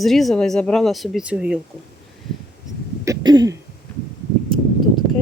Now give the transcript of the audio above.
Зрізала і забрала собі цю гілку. Тут.